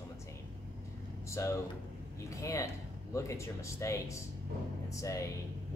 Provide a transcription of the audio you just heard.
On the team. So you can't look at your mistakes and say,